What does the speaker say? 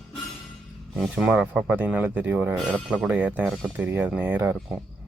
நீங்கள் சும்மா ரஃபாக பார்த்தீங்கனாலே தெரியும், ஒரு இடத்துல கூட ஏற்றம் இறக்கம் தெரியாது, நேராக இருக்கும்.